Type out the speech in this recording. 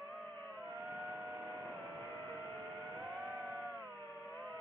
(no speech)